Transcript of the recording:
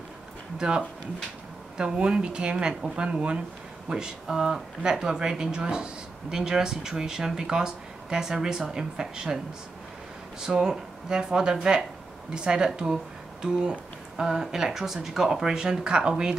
The wound became an open wound, which led to a very dangerous situation because there's a risk of infections. So therefore, the vet decided to do electrosurgical operation to cut away